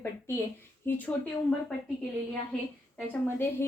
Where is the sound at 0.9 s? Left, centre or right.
Left.